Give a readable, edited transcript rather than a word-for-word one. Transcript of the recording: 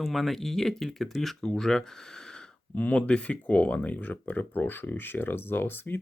У мене і є, тільки трішки вже модифікований, вже перепрошую ще раз за освітлення.